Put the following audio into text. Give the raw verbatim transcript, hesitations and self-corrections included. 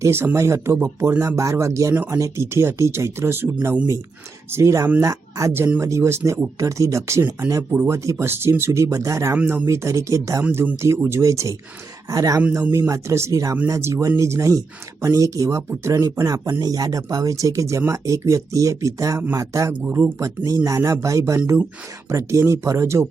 તે સમય હતો બપોરના બાર વાગ્યાનો અને તિથિ હતી ચૈત્ર સુદ નવમી. શ્રી રામના આ જન્મદિવસને ઉત્તરથી દક્ષિણ અને પૂર્વથી પશ્ચિમ સુધી બધા રામનવમી તરીકે ધામધૂમથી ઉજવે છે. આ રામનવમી માત્ર શ્રી રામના જીવનની જ નહીં, પણ એક એવા પુત્રની પણ આપણને યાદ અપાવે છે કે જેમાં એક વ્યક્તિએ પિતા, માતા, ગુરુ, પત્ની, નાના ભાઈ બંધુ પ્રત્યેની ફરજો.